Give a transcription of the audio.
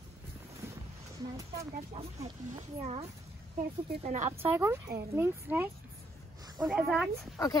Mal schauen, darf ich auch noch halten? Ne? Ja. Okay, es gibt jetzt eine Abzweigung. Links, rechts. Und er sagt, okay.